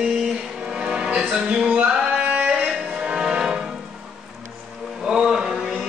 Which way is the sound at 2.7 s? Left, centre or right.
Centre.